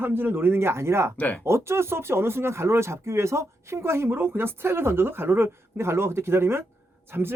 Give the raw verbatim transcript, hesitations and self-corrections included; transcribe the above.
삼진을 노리는 게 아니라 네. 어쩔 수 없이 어느 순간 갈로를 잡기 위해서 힘과 힘으로 그냥 스트라이크를 던져서 갈로를, 근데 갈로가 그때 기다리면 삼진.